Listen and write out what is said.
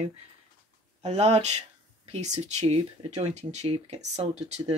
A large piece of tube, a jointing tube, gets soldered to the